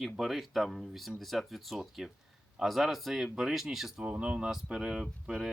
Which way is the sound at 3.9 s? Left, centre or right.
Right.